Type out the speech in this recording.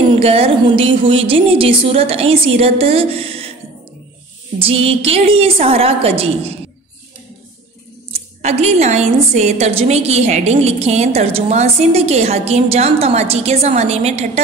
نينگر هوندي هئي، جن جي صورت ۽ سيرت جي ڪهڙي ساراهه ڪجي۔ अगली लाइन से तर्जुमे की हेडिंग लिखें। तर्जुमा: सिंध के हाकिम जाम तमाची के ज़माने में ठट्टा।